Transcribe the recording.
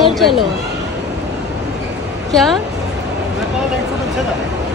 चलो क्या? अच्छा था।